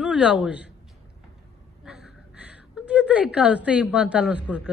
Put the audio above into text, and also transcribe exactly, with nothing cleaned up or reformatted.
Nu le auzi. Unde dai cald, stai în pantalon scurt, că